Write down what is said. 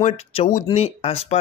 14ની આસપાસ.